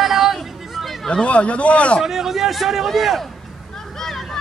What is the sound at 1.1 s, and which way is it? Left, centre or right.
Speech, left.